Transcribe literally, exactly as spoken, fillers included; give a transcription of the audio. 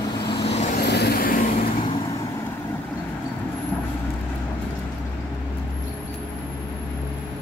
(no speech)